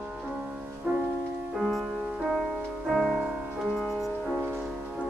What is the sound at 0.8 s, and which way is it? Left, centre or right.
Music, right.